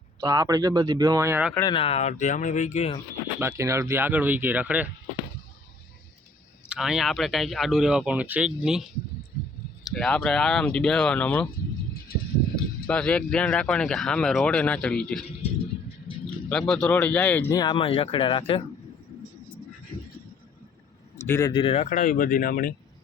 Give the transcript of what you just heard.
તો આપણે જે બધી ભેહું અહીંયા રખડે ને, આ અડધી હમણી વહી ગઈ, બાકીની અડધી આગળ વહી ગઈ રખડે. અહીંયા આપણે કાંઈ આડું રહેવા પણ છે જ નહીં, એટલે આપણે આરામથી બેસવાનું હમણાં. બસ એક ધ્યાન રાખવાનું કે સામે રોડે ના ચડવી જોઈએ. લગભગ તો રોડે જાય જ નહીં, આમાં જ રખડ્યા રાખે. ધીરે ધીરે રખડાવી બધી નામણી.